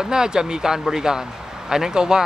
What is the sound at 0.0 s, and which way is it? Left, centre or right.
Speech, right.